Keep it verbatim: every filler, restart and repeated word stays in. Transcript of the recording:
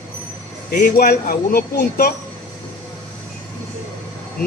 Es igual a uno punto.